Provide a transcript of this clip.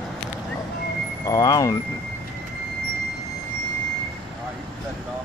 Oh, I don't. All right, you can cut it off.